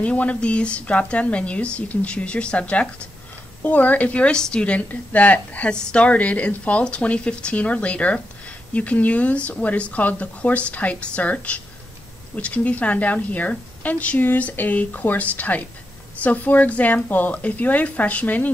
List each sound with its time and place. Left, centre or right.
0.0 s a woman's voice: left